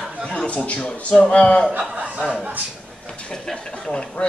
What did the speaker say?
Beautiful choice. So, all right. Going.